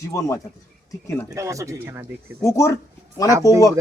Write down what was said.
জীবন বাঁচাতে, ঠিক কিনা? কুকুর মানে।